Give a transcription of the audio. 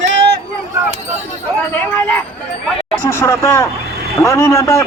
శిష్యులతో లెనిన్ అంటే.